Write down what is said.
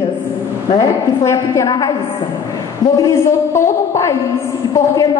Né, que foi a pequena Raíssa. Mobilizou todo o país e, por que